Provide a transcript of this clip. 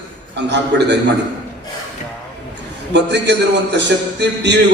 ಹಂಗೆ ಹಾಕ್ಬೇಡಿ ದಯಮಾಡಿ. ಪತ್ರಿಕೆಯಲ್ಲಿರುವಂತ ಶಕ್ತಿ ಟಿವಿ.